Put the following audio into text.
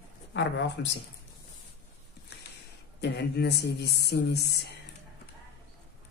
54. إذن عندنا سيدي ال sinus.